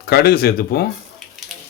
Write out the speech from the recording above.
கடுகு சேர்த்துப்போம்.